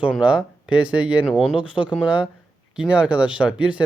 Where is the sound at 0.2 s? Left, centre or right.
Centre.